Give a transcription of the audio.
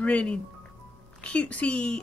Really cutesy.